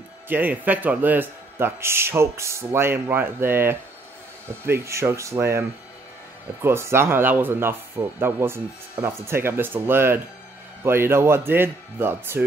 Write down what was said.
Getting effect on this. The choke slam right there. The big choke slam. Of course, somehow that wasn't enough to take out Mr. Lurd. But you know what did? The